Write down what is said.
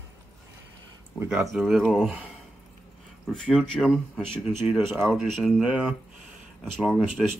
We got the little refugium. As you can see, there's algae in there. As long as this